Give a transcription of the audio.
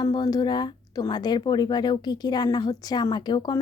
বন্ধুরা, তোমাদের পরিবারেও কি কি রান্না হচ্ছে আমাকেও কমেন্ট।